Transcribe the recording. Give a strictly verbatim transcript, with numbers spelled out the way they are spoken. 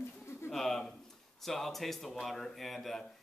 Um, so I'll taste the water, and uh,